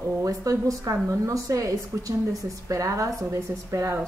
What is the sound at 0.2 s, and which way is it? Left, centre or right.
A woman's voice, right.